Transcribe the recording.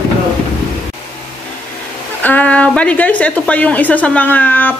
Bali guys, ito pa yung isa sa mga